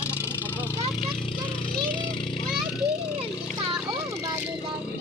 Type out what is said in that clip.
Dapat lang din. Wala din ng tao. Bago lang.